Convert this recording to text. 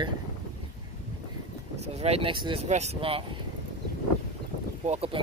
So it's right next to this restaurant. Walk up and